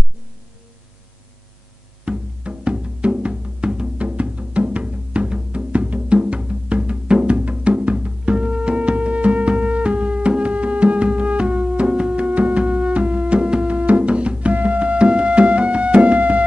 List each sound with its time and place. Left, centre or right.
2.0 s music: right
6.1 s music: right
6.4 s music: right